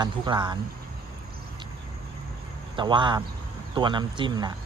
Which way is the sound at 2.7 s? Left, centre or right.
Centre.